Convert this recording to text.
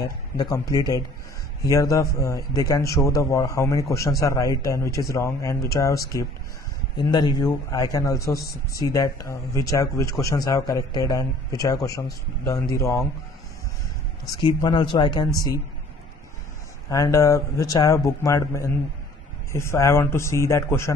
The completed. Here they can show the how many questions are right and which is wrong and which I have skipped. In the review I can also see that which questions I have corrected and which I have questions done the wrong. Skip one also I can see, and which I have bookmarked, and if I want to see that question.